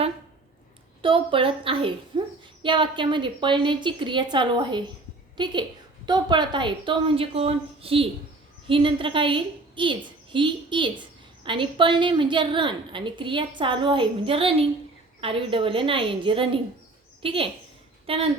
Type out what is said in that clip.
तो पळत आहे. या वाक्यामध्ये पळण्याची क्रिया चालू आहे. ठीक आहे. तो पळत आहे. तो म्हणजे कोण? ही. ही नंतर काय येईल? Is. He is. आणि पळणे म्हणजे रन आणि क्रिया चालू आहे म्हणजे running, running, running. ठीक आहे. त्यानंतर.